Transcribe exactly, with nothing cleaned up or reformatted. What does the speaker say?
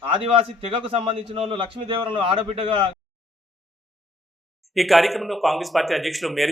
ఆదివాసీ తెగకు సంబంధించిన వాళ్ళు లక్ష్మీదేవరను ఆడబిడ్డగా. ఈ కార్యక్రమంలో కాంగ్రెస్ పార్టీ అధ్యక్షులు మేరు.